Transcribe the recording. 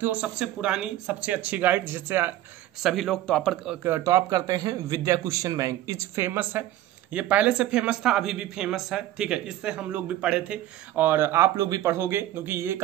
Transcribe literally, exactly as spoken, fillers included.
हो सबसे पुरानी सबसे अच्छी गाइड जिससे सभी लोग टॉपर टॉप करते हैं, Vidya question bank is famous है। ये पहले से फेमस था, अभी भी फेमस है, ठीक है। इससे हम लोग भी पढ़े थे और आप लोग भी पढ़ोगे, क्योंकि ये।